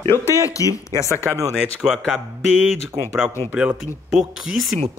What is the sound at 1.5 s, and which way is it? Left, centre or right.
Speech, centre.